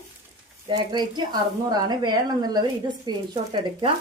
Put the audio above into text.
Bag rate 600 ആണ്. വേണമെന്നുള്ളവർ ഇത് screenshot എടുക്കുക.